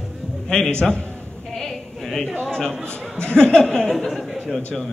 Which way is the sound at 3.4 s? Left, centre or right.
Centre.